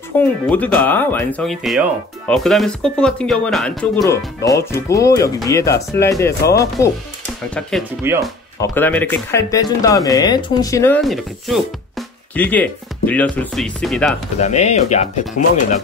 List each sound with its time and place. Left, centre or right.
0.2 s speech: centre
7.5 s speech: centre
8.5 s speech: centre
14.4 s speech: left